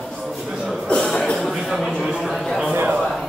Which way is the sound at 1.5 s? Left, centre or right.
Centre.